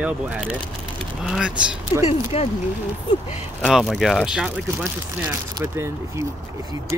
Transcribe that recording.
Available at it. What? It's got noodles. Oh my gosh. It's got like a bunch of snacks, but then if you dip